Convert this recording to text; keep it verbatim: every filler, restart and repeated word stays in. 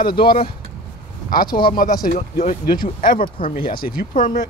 A daughter, I told her mother, I said, don't you ever perm your hair. I said, if you perm your,